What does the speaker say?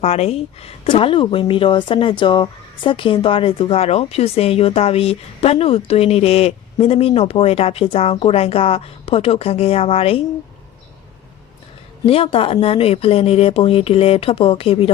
ပါတယ်။ကြားလူဝင်ပြီးတော့စနက်ကျော်ဆက်ခင်းသွားတဲ့သူကတော့ဖြူစင်ရိုးသားပြီးပန်းနုသွေးနေတဲ့မင်းသမီးနော်ဖောရတာဖြစ်ကြောင်းကိုတိုင်ကဖော်ထုတ်ခံခဲ့ရပါတယ်။နှစ်ယောက်သားအနမ်းတွေဖလှယ်နေတဲ့ပုံရိပ်တွေလည်းထွက်ပေါ်ခဲ့ပြီး